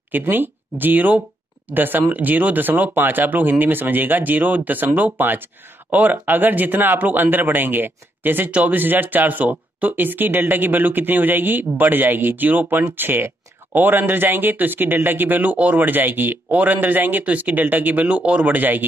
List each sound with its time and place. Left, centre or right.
0.1 s speech: right